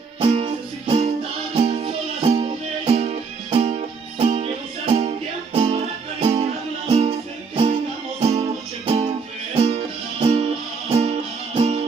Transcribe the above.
Necesito estar a solas con ella. Quiero usar el tiempo para acariciarla, hacer que tengamos una noche perfecta.